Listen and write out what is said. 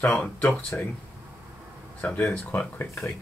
Start dotting. So I'm doing this quite quickly.